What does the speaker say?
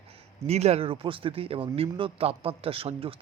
নীল আলোর উপস্থিতি এবং নিম্ন তাপমাত্রার সংযোগ।